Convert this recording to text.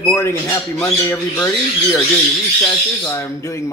Good morning and happy Monday, everybody. We are doing recesses. I am doing